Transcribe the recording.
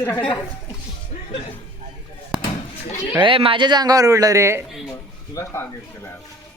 ए, माझ्याच अंगावर उडलं रे. तुला सांगितलं.